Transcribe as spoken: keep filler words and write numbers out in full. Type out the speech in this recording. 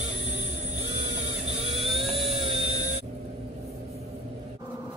(no speech)